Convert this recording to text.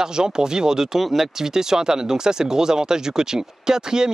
argent pour vivre de ton activité sur internet. Donc ça, c'est le gros avantage du coaching. Quatrième